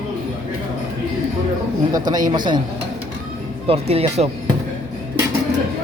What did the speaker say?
Yung tata naimas eh. Tortilla soup.